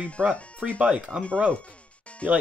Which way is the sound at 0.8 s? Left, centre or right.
Right.